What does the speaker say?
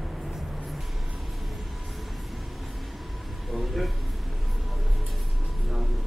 Olacak.